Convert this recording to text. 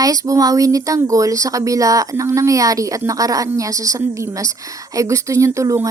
Nais bumawi ni Tanggol sa kabila ng nangyari at nakaraan niya sa San Dimas ay gusto niyang tulungan.